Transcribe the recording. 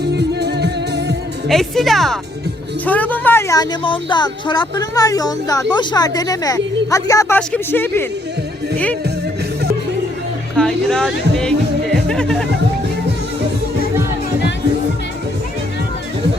Esila. Çorabın var ya annem ondan. Çorapların var ya ondan. Boş ver, deneme. Hadi gel başka bir şeye bin. İn. Kaydırağa binmeye gitti.